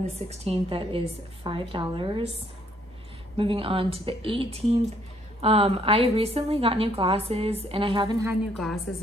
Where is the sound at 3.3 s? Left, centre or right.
Right.